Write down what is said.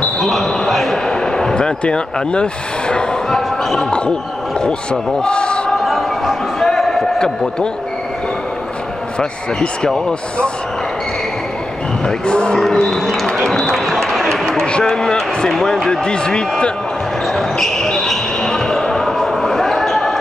21-9. Grosse avance pour Capbreton face à Biscarrosse avec ses jeunes, c'est moins de 18.